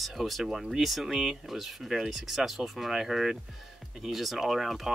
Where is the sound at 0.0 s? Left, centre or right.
Centre.